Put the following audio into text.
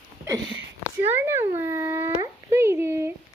সোনা মা কই রে?